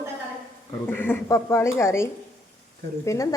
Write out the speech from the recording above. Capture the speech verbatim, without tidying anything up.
പപ്പാളി കറി, പിന്നെന്താ?